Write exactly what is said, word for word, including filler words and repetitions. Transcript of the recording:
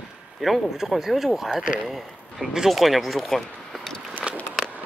이런 거 무조건 세워주고 가야 돼. 무조건이야, 무조건.